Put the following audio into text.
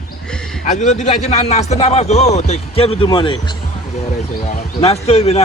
আজকে যদি রাতে না নাচতে না পারতো তো কে বুঝু মনে নাচতে হইবে না।